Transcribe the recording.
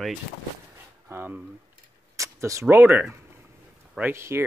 Right. This rotor right here.